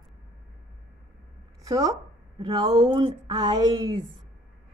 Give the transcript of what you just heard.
So, round eyes.